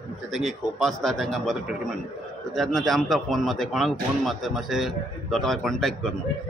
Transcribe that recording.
तेंगे एक होप आसता तांकां बरें ट्रिटमेंट. सो तेन्ना ते आमकां फोन मारता, कोणाक फोन मारता, मातशें दोतोराक कॉन्टेक्ट कर म्हूण.